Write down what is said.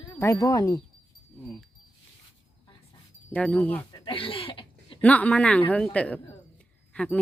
ไปบ่นี่ ดอนโฮงเฮียนเนาะ มานั่งเฮิงเติบ หัก